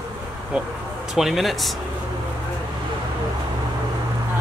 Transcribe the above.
What, 20 minutes?